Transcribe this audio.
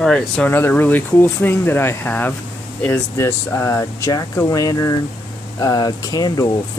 Alright, so another really cool thing that I have is this jack-o'-lantern candle.